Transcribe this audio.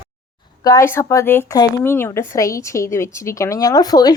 Guys, അപ്പോൾ അതേ കരിമീൻ ഇവിടെ ഫ്രൈ ചെയ്ത് വെച്ചിരിക്കണം. ഞങ്ങൾ ഫോയിൽ.